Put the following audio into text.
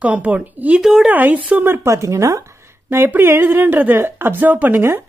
Compound. இதோட isomer பார்த்தீங்கன்னா நான் எப்படி எழுதுறேன்றதை அப்சர்வ் பண்ணுங்க.